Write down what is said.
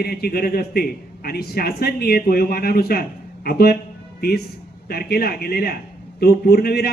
देण्याची गरज असते आणि शासन नियत वयोमानानुसार आपण 30 तारखेला गेलेल्या तो पूर्णविराम.